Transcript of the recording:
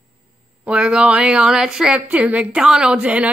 We're going on a trip to McDonald's in a